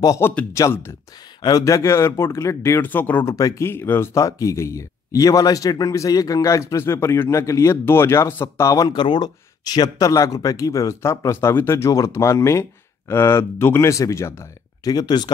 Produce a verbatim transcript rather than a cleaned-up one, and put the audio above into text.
बहुत जल्द। अयोध्या के एयरपोर्ट के लिए डेढ़ सौ करोड़ रुपए की व्यवस्था की गई है। ये वाला स्टेटमेंट भी सही है। गंगा एक्सप्रेसवे परियोजना के लिए दो हजार सत्तावन करोड़ छिहत्तर लाख रुपए की व्यवस्था प्रस्तावित है, जो वर्तमान में दुगने से भी ज्यादा है। ठीक है, तो इसका।